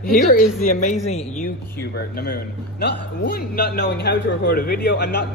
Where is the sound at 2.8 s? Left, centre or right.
Left.